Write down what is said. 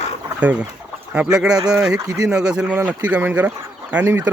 हे बघा, आपल्याकडे आता हे किती नग असेल मला नक्की कमेंट करा. आणि मित्र.